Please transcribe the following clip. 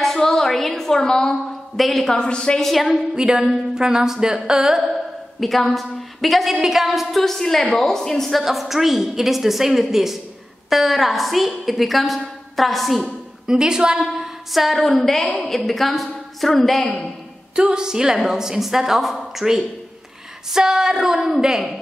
Casual or informal daily conversation, we don't pronounce the e, because it becomes two syllables instead of three. It is the same with this. Terasi, it becomes terasi. In this one, serundeng, it becomes serundeng. Two syllables instead of three. Serundeng.